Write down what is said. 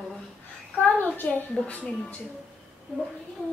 कहाँ नीचे? बुक्स में नीचे।